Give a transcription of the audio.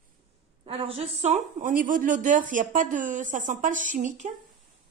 Alors je sens, au niveau de l'odeur, il n'y a pas de, ça sent pas le chimique.